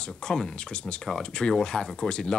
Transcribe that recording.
Of Commons Christmas cards, which we all have, of course, in